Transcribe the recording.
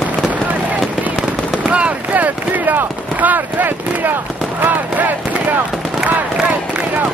Argentina! Argentina! Argentina! Argentina!